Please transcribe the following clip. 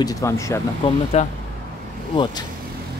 Будет вам еще одна комната. Вот.